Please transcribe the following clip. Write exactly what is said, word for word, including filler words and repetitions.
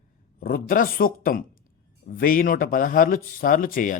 రుద్ర సూక్తం వెయ్యి నూట పదహారు సార్లు చేయాలి.